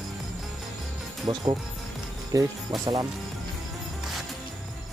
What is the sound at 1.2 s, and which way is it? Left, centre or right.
Speech, right.